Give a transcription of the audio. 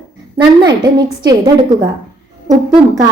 നന്നായിട്ട് മിക്സ് ചെയ്തെടുക്കുക. ഉപ്പും.